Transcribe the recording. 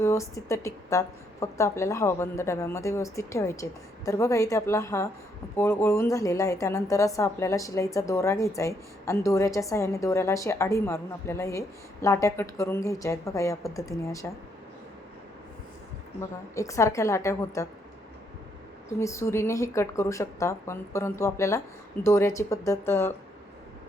व्यवस्थित टिकतात. फक्त आपल्याला हवाबंद डब्यामध्ये व्यवस्थित ठेवायचे आहेत. तर बघा, इथे आपला हा पोळ वळून झालेला आहे. त्यानंतर असा आपल्याला शिलाईचा दोरा घ्यायचा आहे आणि दोऱ्याच्या साहाय्याने दोऱ्याला अशी आडी मारून आपल्याला हे लाट्या कट करून घ्यायच्या आहेत. बघा, या पद्धतीने अशा बघा एकसारख्या लाट्या होतात. तुम्ही सुरीनेही कट करू शकता, परंतु आपल्याला दोऱ्याची पद्धत.